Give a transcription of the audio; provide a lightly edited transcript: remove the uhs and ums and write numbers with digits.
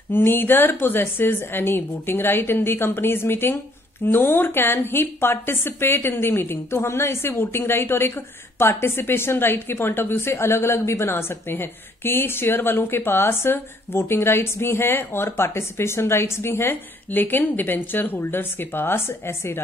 Neither possesses any voting right in the company's meeting nor can he participate in the meeting. तो हम ना इसे voting right और एक participation right के point of view से अलग अलग भी बना सकते हैं कि शेयर वालों के पास वोटिंग राइट्स भी हैं और पार्टिसिपेशन राइट्स भी हैं, लेकिन डिबेंचर होल्डर्स के पास ऐसे।